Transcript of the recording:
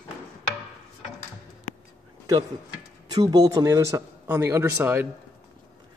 Got the two bolts on the other side, on the underside.